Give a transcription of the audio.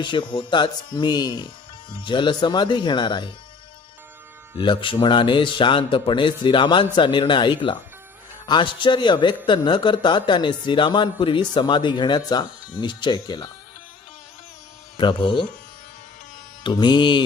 होताच मी जलसमाधी घेणार आहे. लक्ष्मणाने शांतपणे श्रीरामांचा निर्णय ऐकला. आश्चर्य व्यक्त न करता त्याने श्रीरामांपूर्वी समाधी घेण्याचा निश्चय केला. प्रभो, तुम्ही